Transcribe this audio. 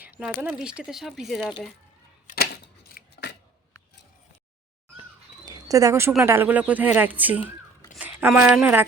নয়তো না বৃষ্টিতে সব ভিজে যাবে। তো দেখো শুকনো ডালগুলো কোথায় রাখছি, আমার না।